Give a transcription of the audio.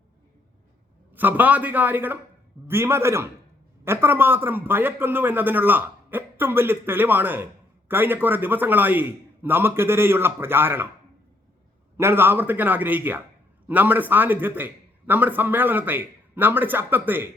സഭാധികാരികളും വിമതരും എത്രമാത്രം ഭയക്കുന്നു എന്നതിനുള്ള ഏറ്റവും വലിയ തെളിവാണ് കഴിഞ്ഞ കുറെ ദിവസങ്ങളായി നമുക്കെതിരെയുള്ള പ്രചാരണം. ഞാനത് ആവർത്തിക്കാൻ ആഗ്രഹിക്കുക. നമ്മുടെ സാന്നിധ്യത്തെ, നമ്മുടെ സമ്മേളനത്തെ, നമ്മുടെ ശബ്ദത്തെ.